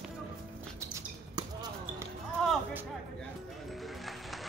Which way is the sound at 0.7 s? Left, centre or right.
Centre.